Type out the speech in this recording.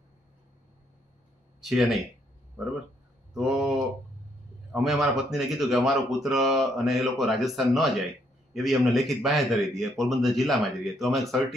છે નહીં, બરાબર. તો અમે અમારા પત્નીને કીધું કે અમારો પુત્ર અને એ લોકો રાજસ્થાન ન જાય એવી અમને લેખિત બાંહેધરી દઈએ, પોરબંદર જિલ્લામાં જ રહીએ. તો અમે સર્ટી.